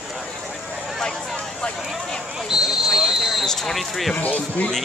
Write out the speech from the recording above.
Like you can't play. Is 23 at both knee?